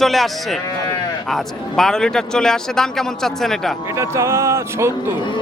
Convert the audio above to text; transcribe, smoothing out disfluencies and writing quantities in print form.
চলে আসছে। আচ্ছা, 12 লিটার চলে আসছে। দাম কেমন চাচ্ছেন এটা? এটা চাওয়া 70।